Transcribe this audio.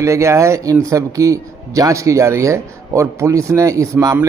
ले गया है। इन सब की जांच की जा रही है और पुलिस ने इस मामले।